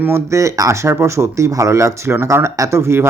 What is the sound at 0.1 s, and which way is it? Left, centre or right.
Speech, right.